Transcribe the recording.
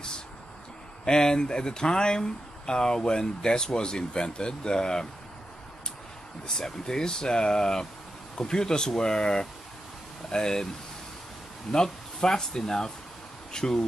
And at the time when DES was invented, in the 70s, computers were not fast enough to